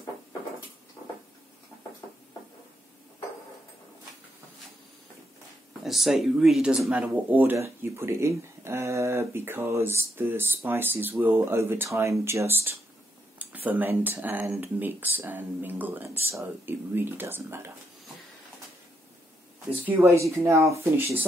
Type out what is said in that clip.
As I say, it really doesn't matter what order you put it in, because the spices will over time just ferment and mix and mingle, and so it really doesn't matter. There's a few ways you can now finish this.